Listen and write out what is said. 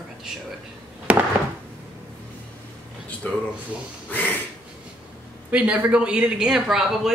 Forgot to show it. Just throw it on the floor. We never gonna eat it again, probably.